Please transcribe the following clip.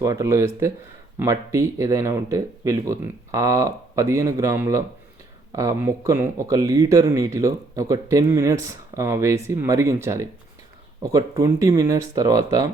వాటర్లో వేస్తే మట్టి ఏదైనా ఉంటే వెళ్ళిపోతుంది. ఆ 15 గ్రాముల ఆ మొక్కను 1 లీటర్ నీటిలో ఒక 10 మినిట్స్ వేసి మరిగించాలి. ఒక 20 మినిట్స్ తర్వాత.